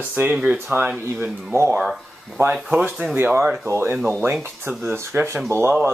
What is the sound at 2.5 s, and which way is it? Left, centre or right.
Speech, centre.